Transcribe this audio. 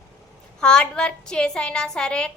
Hard work చేసైనా సరే.